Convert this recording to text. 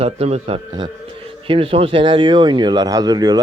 Sattı mı sattı. Ha. Şimdi son senaryoyu oynuyorlar, hazırlıyorlar.